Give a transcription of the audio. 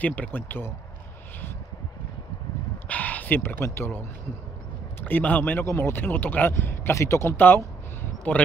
Siempre cuento lo. Y más o menos como lo tengo tocado, casi todo contado, pues.